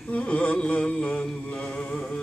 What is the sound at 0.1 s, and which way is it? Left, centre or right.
Speech, left.